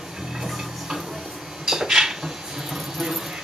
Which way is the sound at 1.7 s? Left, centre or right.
Centre.